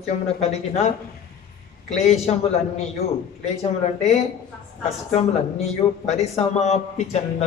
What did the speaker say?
కలిగిన క్లేశములన్నీయు, క్లేశములంటే కష్టములన్నీయు పరిసమాప్తి చెంద.